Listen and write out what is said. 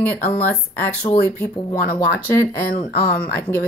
It unless actually people want to watch it and I can give